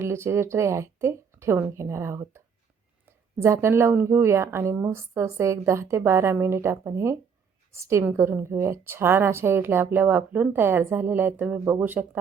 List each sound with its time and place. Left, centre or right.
0.0 s a woman's voice: right
8.1 s a woman's voice: right